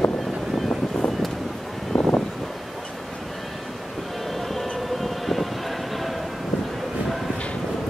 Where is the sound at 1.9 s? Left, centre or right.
Centre.